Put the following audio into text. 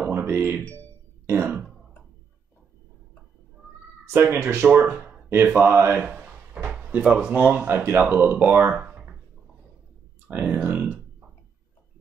Want to be in. Second entry short. If I was long, I'd get out below the bar and